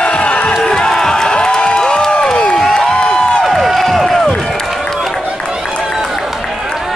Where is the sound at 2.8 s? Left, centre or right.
Left.